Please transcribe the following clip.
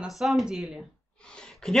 На самом деле. Князь.